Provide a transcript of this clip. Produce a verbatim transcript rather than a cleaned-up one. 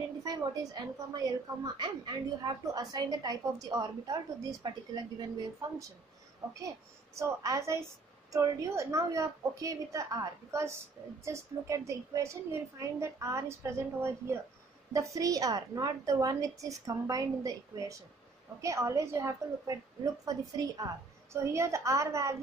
Identify what is n comma l comma m, and you have to assign the type of the orbital to this particular given wave function. Okay, so as I told you, now you are okay with the R, because just look at the equation, you will find that R is present over here, the free R, not the one which is combined in the equation. Okay, always you have to look at look for the free R. So here the R value